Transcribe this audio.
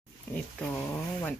Ito, 1.